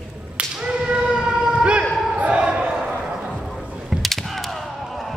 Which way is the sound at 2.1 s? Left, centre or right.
Right.